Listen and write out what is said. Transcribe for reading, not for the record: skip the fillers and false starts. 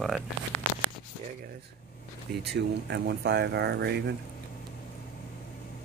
But yeah, guys, B2 M15R Raven.